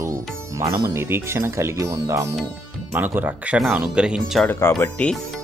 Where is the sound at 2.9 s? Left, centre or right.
Right.